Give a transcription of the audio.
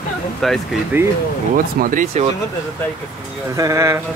Тайской еды. Вот, смотрите, вот. Почему даже Тайка смеется?